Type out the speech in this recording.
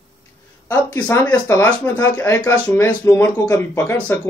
अब किसान इस तलाश में था कि ऐ काश मैं इस लोमड़ को कभी पकड़ सकूं।